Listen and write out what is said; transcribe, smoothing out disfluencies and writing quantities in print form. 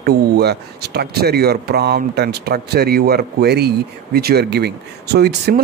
To structure your prompt and structure your query which you are giving. So it's similar.